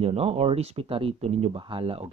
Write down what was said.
No, or respetari to ninyo bahala og.